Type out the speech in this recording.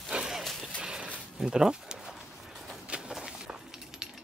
힘들어?